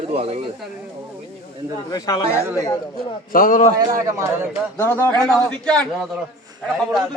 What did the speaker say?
ধরো, ধরো, ধরো।